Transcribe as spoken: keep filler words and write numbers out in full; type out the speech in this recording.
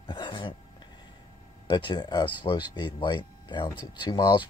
But to uh, slow speed light down to two miles.